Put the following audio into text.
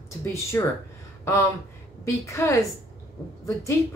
To be sure. Because the deeper